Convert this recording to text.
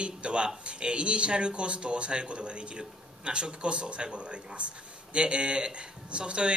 リットは、 initial cost を抑えることができる、初期コストを抑えることができます。で、ソフトウェ